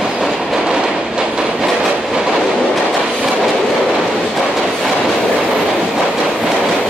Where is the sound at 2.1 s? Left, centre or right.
Centre.